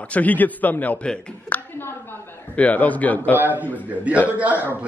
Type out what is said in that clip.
So he gets thumbnail pick. That could not have gone better. Yeah, that was good. I'm glad he was good. The other guy, I don't play.